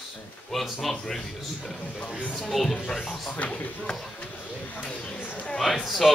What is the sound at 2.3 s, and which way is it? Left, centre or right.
Speech, centre.